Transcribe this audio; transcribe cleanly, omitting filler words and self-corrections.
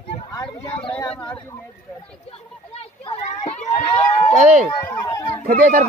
अरे खदे।